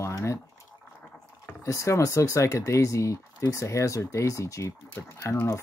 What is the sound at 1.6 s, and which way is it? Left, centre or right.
Speech, left.